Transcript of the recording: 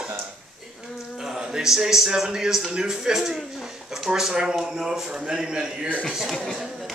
They say 70 is the new 50. Of course, I won't know for many, many years.